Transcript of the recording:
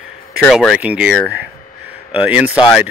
Trailbreaking gear. Inside